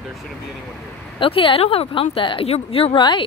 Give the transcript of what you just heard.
There shouldn't be anyone here. Okay, I don't have a problem with that. You're right.